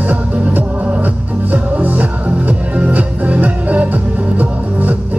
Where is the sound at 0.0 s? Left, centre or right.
Right.